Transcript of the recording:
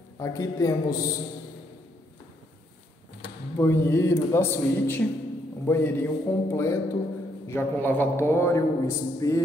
Aqui temos banheiro da suíte, um banheirinho completo, já com lavatório, espelho.